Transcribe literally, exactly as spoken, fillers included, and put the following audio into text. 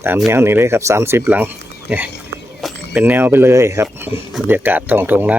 ตามแนวนี้เลยครับสามสิบหลังนี่ เป็นแนวไปเลยครับบรรยากาศท้องทงนา